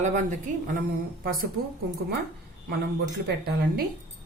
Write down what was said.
కలబందకి మనము పసుపు కుంకుమ మనం బొట్లు పెట్టాలండి.